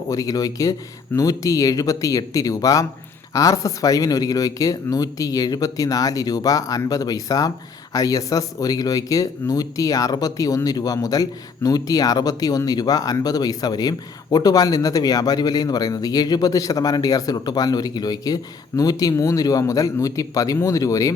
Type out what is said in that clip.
ഒരു കിലോയ്ക്ക് 178 രൂപ. RSS 5-ന് ഒരു കിലോയ്ക്ക് 174 രൂപ 50 പൈസ. ISS ഒരു കിലോയ്ക്ക് 161 രൂപ മുതൽ 161 രൂപ 50 പൈസ വരെയും. ഒട്ടുപാലിന് ഇന്നത്തെ വ്യാപാരി വില എന്ന് പറയുന്നത് 70% DRC ഒട്ടുപാലിന് ഒരു കിലോയ്ക്ക് 103 രൂപ മുതൽ 113 രൂപ വരെയും.